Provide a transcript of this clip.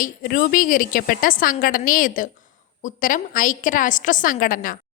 രൂപീകരിക്കപ്പെട്ട സംഘടന ഏത്? ഉത്തരം ഐക്യരാഷ്ട്ര സംഘടന.